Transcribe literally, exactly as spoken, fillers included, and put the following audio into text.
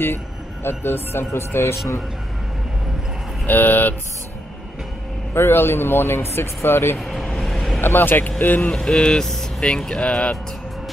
At the central station. It's very early in the morning, six thirty. And my check-in is, I think, at